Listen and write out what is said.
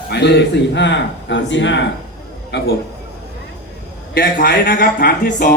หมายเลข 45ฐานที่ 5 ครับผม แก้ไขนะครับฐานที่